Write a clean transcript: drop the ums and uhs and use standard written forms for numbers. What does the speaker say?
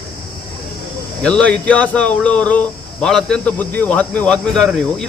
ಎಲ್ಲ ಇತಿಹಾಸ ಉಳ್ಳವರು, ಭಾಳ ಅತ್ಯಂತ ಬುದ್ಧಿ ವಾಗ್ಮಿದಾರ ನೀವು.